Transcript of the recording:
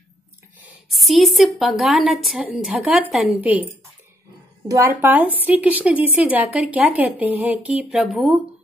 शीश पगा न झगा तन पे। द्वारपाल श्री कृष्ण जी से जाकर क्या कहते हैं कि प्रभु,